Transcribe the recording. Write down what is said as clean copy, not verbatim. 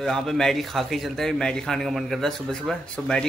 तो यहाँ पे मैगी खा के ही चलते हैं, मैगी खाने का मन कर रहा है सुबह सुबह। सो मैगी।